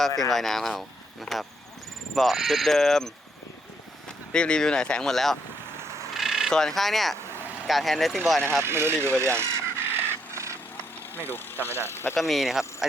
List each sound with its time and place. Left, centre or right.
0.3 s speech: centre
4.3 s speech: centre
6.1 s a sound: centre
6.5 s speech: centre
8.6 s bird: right
11.2 s speech: left
12.1 s speech: centre